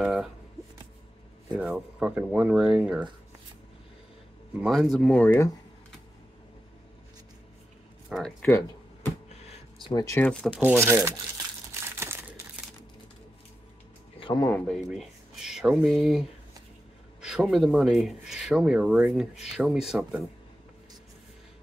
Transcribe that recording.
You know, fucking One Ring or Mines of Moria. Alright, good. It's my chance to pull ahead. Come on, baby. Show me the money. Show me a ring. Show me something.